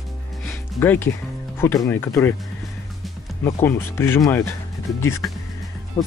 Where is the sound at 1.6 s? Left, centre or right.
Centre.